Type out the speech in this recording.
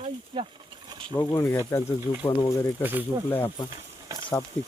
बघून घ्या त्यांचं जुपण वगैरे कसं जुपलंय आपण. साप्तिक.